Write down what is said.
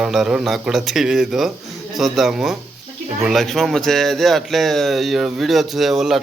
ఉన్నారు, నాకు కూడా తెలియదు, చూద్దాము. ఇప్పుడు లక్ష్మమ్మ చేయేది అట్లే ఈ వీడియో చూసే వాళ్ళు.